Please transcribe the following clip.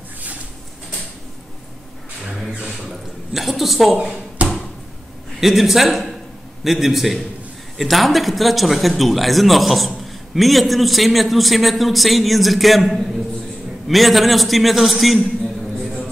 يعني إيه صفر؟ نحط صفار. ندي مثال، ندي مثال. انت عندك الثلاث شبكات دول عايزين نلخصهم. 192 192 192 ينزل كام؟ 168 168.